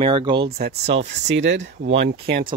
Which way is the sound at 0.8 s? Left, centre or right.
Right.